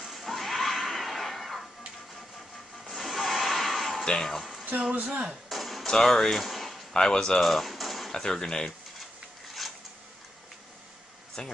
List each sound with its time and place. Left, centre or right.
0.0 s neigh: centre
2.8 s a sound: centre
4.0 s speech: centre
4.4 s a sound: centre
5.9 s speech: centre
6.9 s speech: centre
8.1 s speech: centre
9.6 s a sound: centre
11.4 s speech: left